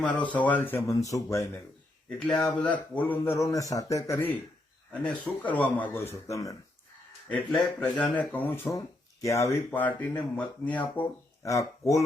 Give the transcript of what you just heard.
મારો સવાલ છે મનસુખભાઈને. એટલે આ બધા કોલ ઉંદરોને સાથે કરી અને શું કરવા માંગો છો તમે? એટલે પ્રજાને કહું છું કે આવી પાર્ટીને મત નહીં આપો. આ કોલ.